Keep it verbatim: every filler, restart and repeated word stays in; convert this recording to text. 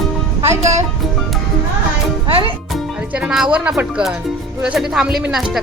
हाय कर. अरे अरे चरण, आवर ना पटकन, तुझ्यासाठी थांबली मी नाश्ता.